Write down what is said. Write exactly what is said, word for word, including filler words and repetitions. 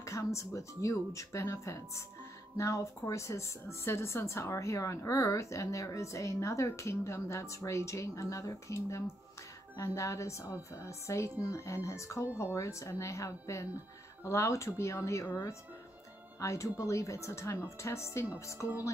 Comes with huge benefits. Now, of course, his citizens are here on earth, and there is another kingdom that's raging, another kingdom, and that is of uh, Satan and his cohorts, and they have been allowed to be on the earth. I do believe it's a time of testing, of schooling.